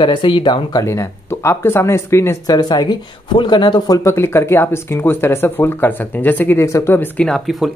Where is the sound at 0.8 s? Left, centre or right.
Left.